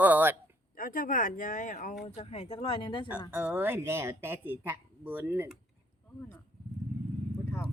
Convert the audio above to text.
ด เอาจักบาทยายเอาจักให้จักร้อยหนึงได้อสนะ เอ้ยแล้วแต่สิทำบุญ โอ้เนาะผู้เฒ่า